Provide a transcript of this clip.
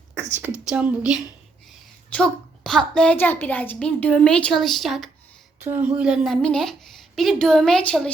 Kışkırtacağım bugün. Çok patlayacak birazcık. Beni dövmeye çalışacak. Tuna'nın huylarından biri. Beni dövmeye çalışacak.